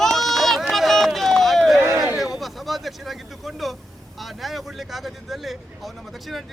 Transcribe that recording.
ಒಬ್ಬ ಸಭಾಧ್ಯಕ್ಷರಾಗಿದ್ದುಕೊಂಡು ಆ ನ್ಯಾಯ ಕೊಡ್ಲಿಕ್ಕೆ ಆಗದಿದ್ದಲ್ಲಿ ಅವ್ರು ನಮ್ಮ ದಕ್ಷಿಣ.